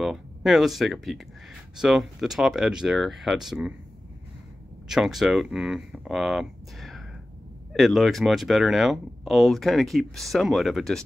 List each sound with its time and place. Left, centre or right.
0.0 s speech: centre
4.8 s speech: centre